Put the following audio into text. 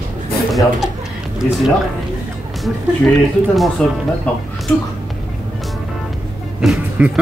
Regarde, ici là, tu es totalement sobre maintenant.